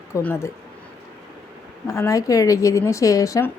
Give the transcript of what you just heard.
നന്നായി കഴുകിയതിന് ശേഷം.